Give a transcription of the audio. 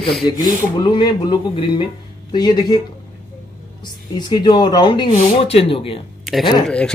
कर दिया, ग्रीन को ब्लू में, ब्लू को ग्रीन में। तो ये देखिए इसकी जो राउंडिंग है वो चेंज हो गया।